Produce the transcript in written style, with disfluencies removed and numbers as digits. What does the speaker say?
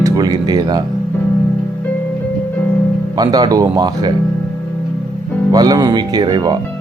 ஏற்றுக்கொள்கின்றேனா? மன்றாடுவோமாக. வல்லமை மிக்க இறைவா,